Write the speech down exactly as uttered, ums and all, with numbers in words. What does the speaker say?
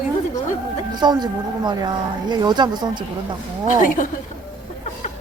이 사진 너무 예쁜데? 무서운지 모르고 말이야. 얘 여자 무서운지 모른다고.